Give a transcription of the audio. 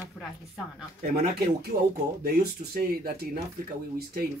Nafurahi sana. Manake ukiwa huko, they used to say that in Africa we stay in